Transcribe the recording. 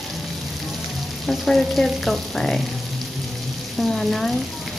That's where the kids go play. Isn't that nice?